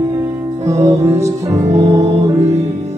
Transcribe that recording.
Of his glory.